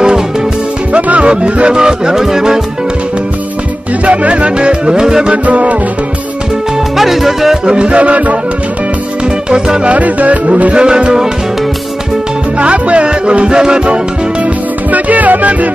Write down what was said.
Ọmọ òbí lé mọ́ yàrá yẹn mẹ́. Ìjọ mẹ́la ne òbí lé mẹ́ nọ. Mari Jose òbí lé mẹ́ nọ. Osalarise òbí lé mẹ́ nọ. Àgbẹ̀ òbí lé mẹ́ nọ. Méjì ọmọ mi.